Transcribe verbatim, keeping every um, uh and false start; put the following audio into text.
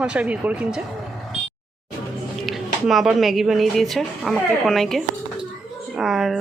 সবাই ভিড় করে কিনছে। মা আবার ম্যাগি বানিয়ে দিয়েছে আমাকে, কনাইকে। আর।